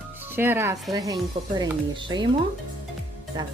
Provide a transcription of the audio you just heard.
Ще раз легенько перемішуємо. Так.